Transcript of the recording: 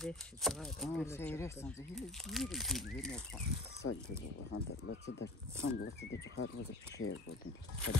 Сейрек санза гьила вири гуьл вине са гуьл ава, гьада лацуда, там лацуда чухар лаза хер гудин.